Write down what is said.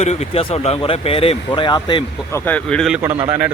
ഒരു വ്യത്യാസം ഉണ്ടാകും. കുറേ പേരയും കുറേ ആത്തയും ഒക്കെ വീടുകളിൽ കൊണ്ട് നടാനായിട്ട്.